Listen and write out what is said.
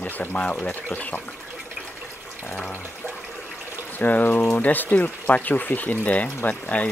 Just a mild electrical shock. So there's still Pacu fish in there, but I